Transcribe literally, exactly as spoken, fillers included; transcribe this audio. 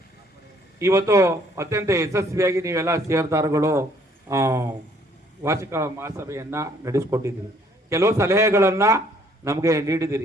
ಇವತ್ತು ಅತ್ಯಂತ ಯಶಸ್ವಿಯಾಗಿ ನೀವೆಲ್ಲ ಷೇರ್ದಾರಗಳು ಆ, ವಾರ್ಷಿಕ ಮಹಾಸಭೆಯನ್ನ ನಡೆಸಿಕೊಟ್ಟಿದ್ದೀರಿ. ಕೆಲವು ಸಲಹೆಗಳನ್ನ ನಮಗೆ ನೀಡಿದಿರಿ.